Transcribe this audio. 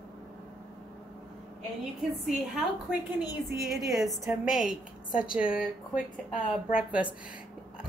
And you can see how quick and easy it is to make such a quick breakfast.